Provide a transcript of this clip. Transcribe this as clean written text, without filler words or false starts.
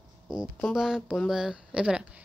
O Pumba, Pumba. Et voilà.